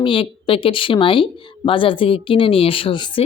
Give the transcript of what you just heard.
আমি এক প্যাকেট সেমাই বাজার থেকে কিনে নিয়ে এসেছি।